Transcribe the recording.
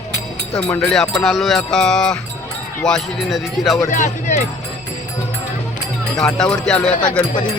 तर मंडळी, आपण आलोय आता वाशिष्ठी नदी तीरावरती, घाटावरती आलोय आता गणपती.